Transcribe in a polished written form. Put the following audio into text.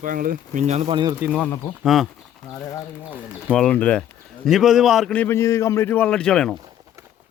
ഇപ്പോൾ ഞങ്ങൾ മിഞ്ഞാന്ന് പണി നിർത്തി ഇന്ന് വന്നപ്പോൾ വെള്ളമുണ്ടല്ലേ? ഇനിയിപ്പോൾ ഇത് വാർക്കണേ, ഇപ്പം ഇനി കംപ്ലീറ്റ് വെള്ളം അടിച്ച് കളയണോ?